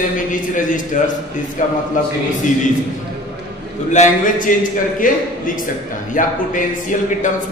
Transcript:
In each resistors, इसका मतलब कि वो सीरीज है। तो लैंग्वेज चेंज करके लिख सकता है, या पोटेंशियल के टर्म्स।